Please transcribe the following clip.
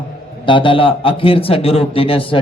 दादाला अखेरचा निरोप देण्यासाठी.